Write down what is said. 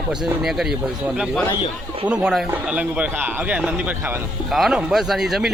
પછી ને કરીએ પછી શાંતિથી. ફોન આવી ગયો. કોનો ફોન આવ્યો? અલંગ ઉપર ખા, ઓકે, નંદી પર ખાવાનો. ખાવાનો બસ, આની જમી.